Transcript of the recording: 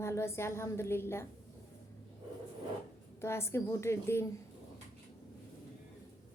ভালো আছি আলহামদুলিল্লাহ। তো আজকে ভোটের দিন।